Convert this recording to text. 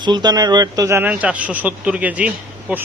সুলতানের ওয়েট তো জানেন 470 কেজি।